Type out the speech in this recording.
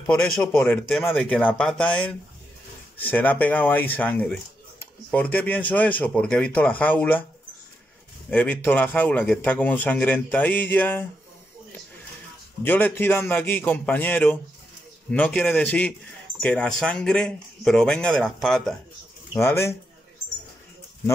Por eso, por el tema de que la pata a él se le ha pegado ahí sangre. ¿Por qué pienso eso? Porque he visto la jaula. He visto la jaula que está como ensangrentadilla. Yo le estoy dando aquí, compañero. No quiere decir que la sangre provenga de las patas, ¿vale? No.